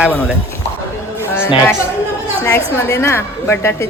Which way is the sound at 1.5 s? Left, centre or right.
Centre.